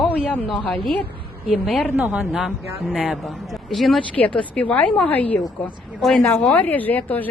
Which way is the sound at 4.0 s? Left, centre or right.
Left.